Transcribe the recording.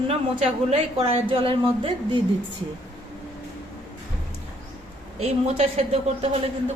মোচাগুলো এই কড়াইয়ের জলের মধ্যে দিয়ে দিচ্ছি। এই মোচা সেদ্ধ করতে হলে কিন্তু